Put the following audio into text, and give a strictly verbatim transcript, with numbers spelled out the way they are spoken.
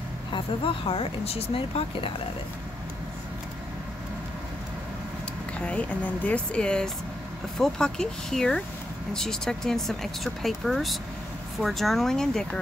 Half of a heart, and she's made a pocket out of it. Okay, and then this is a full pocket here, and she's tucked in some extra papers for journaling and decorating.